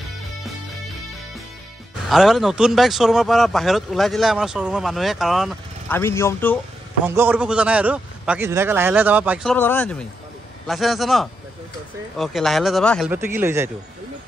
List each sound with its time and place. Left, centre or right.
2.0 s speech: centre
7.1 s a man's voice: centre